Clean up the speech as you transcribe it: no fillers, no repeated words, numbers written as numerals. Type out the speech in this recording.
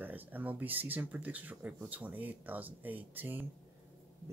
Guys, MLB season predictions for April 28, 2018.